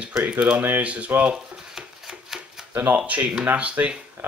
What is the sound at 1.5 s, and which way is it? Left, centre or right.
Shuffling cards, centre.